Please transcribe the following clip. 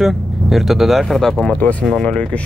Ir tada dar kartą pamatuosim nuo 0 iki